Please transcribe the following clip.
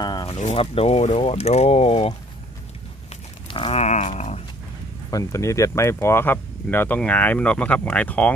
ดูครับดูดูดู คนตัวนี้เด็ดไม่พอครับเราต้องหงายมันออกมาครับหงายท้อง